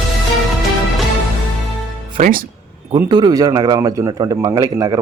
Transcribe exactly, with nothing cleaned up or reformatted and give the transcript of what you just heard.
Friends, Guntur Vijayawada నగరాల మధ్య ఉన్నటువంటి మంగళగిరి నగరం.